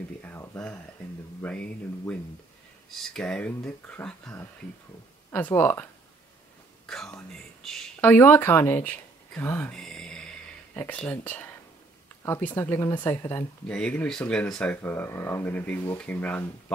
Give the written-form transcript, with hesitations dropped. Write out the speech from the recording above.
To be out there in the rain and wind, scaring the crap out of people. As what? Carnage. Oh, you are Carnage. Carnage. Oh, excellent. I'll be snuggling on the sofa then. Yeah, you're going to be snuggling on the sofa. I'm going to be walking around.